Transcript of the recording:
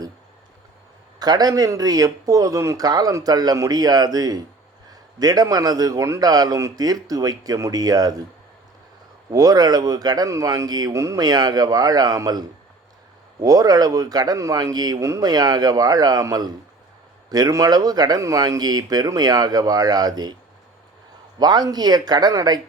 கடனின்றி எப்போதும் காலம் தள்ள முடியாது. திடமனது கொண்டாலும் தீர்த்து வைக்க முடியாது. ஓரளவு கடன் வாங்கி உண்மையாக வாழாமல், ஓரளவு கடன் வாங்கி உண்மையாக வாழாமல், பெருமளவு கடன் வாங்கி பெருமையாக வாழாதே. வாங்கிய கடனடை.